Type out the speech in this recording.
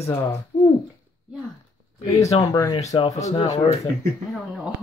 Ooh. Yeah. Please don't burn yourself. It's not worth it. I don't know.